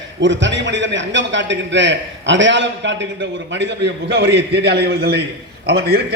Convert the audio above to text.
ஒரு தனி மனிதனை அங்கம் காட்டுகின்ற, அடையாளம் காட்டுகின்ற ஒரு மனிதனுடைய முகவரியை தேடி அலைவதில்லை. அவன் இருக்க.